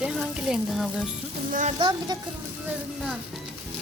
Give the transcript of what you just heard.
Hangilerinden alıyorsun? Bunlardan bir de kırmızılarından.